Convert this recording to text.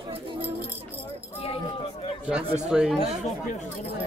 Jack Lestrange.